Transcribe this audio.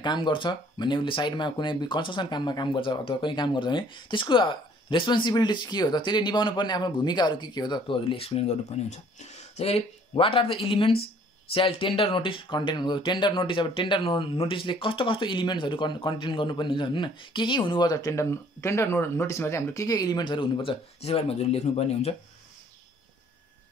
काम गर्छ भन्ने, उसले साइडमा कुनै कन्स्ट्रक्सन काममा काम गर्छ अथवा कहीँ काम गर्छ भने त्यसको रेस्पोन्सिबिलिटिज के हो त, त्यसले निभाउनु पर्ने आफ्नो भूमिकाहरू के के हो त, त्यो हजुरले एक्सप्लेन गर्नुपर्ने हुन्छ। त्यसै गरी what are the elements shall tender notice contain? Tender notice, अब टेन्डर नोटिसले कस्तो कस्तो इलिमेन्ट्सहरू कन्टेन गर्नुपर्ने हुन्छ भनौँ न, के के हुनुपर्छ टेन्डर नोटिसमा चाहिँ हाम्रो के के इलिमेन्ट्सहरू हुनुपर्छ, त्यसको बारेमा हजुरले लेख्नुपर्ने हुन्छ।